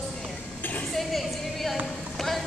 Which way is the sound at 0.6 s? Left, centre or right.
Left.